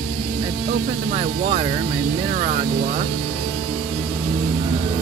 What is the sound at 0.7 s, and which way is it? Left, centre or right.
Speech, centre.